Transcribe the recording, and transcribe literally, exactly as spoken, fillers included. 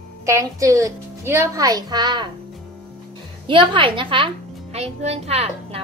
แกงจืดเยื่อไผ่ค่ะ เยื่อไผ่นะคะ ให้เพื่อนค่ะนำ